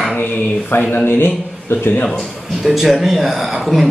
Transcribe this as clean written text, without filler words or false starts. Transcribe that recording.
Finance ini tujuannya apa? Tujuannya ya aku.